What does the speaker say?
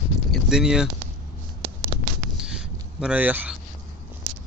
الدنيا مريحة.